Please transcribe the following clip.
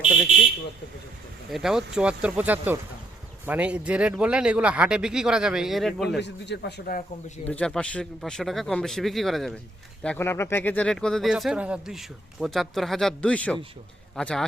একটা দেখছি, এটাও 74-75। মানে যে রেট বললেন এগুলো হাটে বিক্রি করা যাবে, এই রেট বললেন। 200-400 টাকা কম বেশি। 200-400-500 টাকা কম বেশি বিক্রি করা যাবে। তো এখন আপনার প্যাকেজের রেট কত দিয়েছেন? 75,200। 75,200। আচ্ছা।